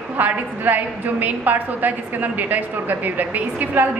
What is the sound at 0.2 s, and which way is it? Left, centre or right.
A woman's voice, right.